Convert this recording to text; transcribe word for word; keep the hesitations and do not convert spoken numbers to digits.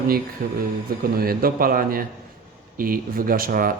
Wykonuje dopalanie i wygasza.